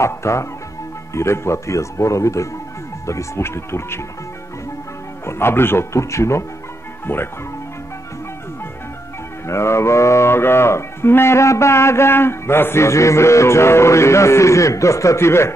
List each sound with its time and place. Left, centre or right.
0.0 s speech: left
5.2 s speech: left
9.5 s speech: left